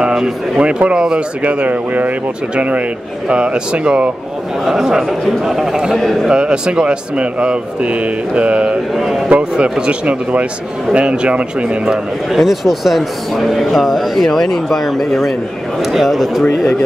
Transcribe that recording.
When we put all those together, we are able to generate a single estimate of the both the position of the device and geometry in the environment. And this will sense, any environment you're in. The three,